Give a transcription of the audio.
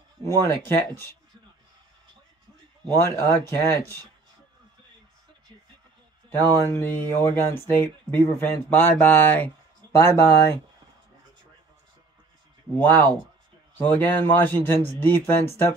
What a catch. What a catch. Telling the Oregon State Beaver fans bye-bye. Bye-bye. Wow. So again, Washington's defense tough.